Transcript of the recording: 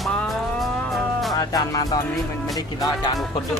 มาก อาจารย์มาตอนนี้มันไม่ได้กินแล้วอาจารย์คนเยอะ